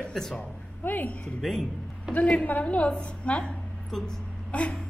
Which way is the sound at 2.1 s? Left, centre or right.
Left.